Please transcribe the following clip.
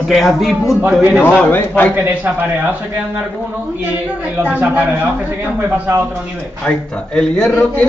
Que es así, punto. Porque desaparejados se quedan algunos y los desaparejados que se quedan puede pasar a otro nivel. Ahí está. El hierro tiene.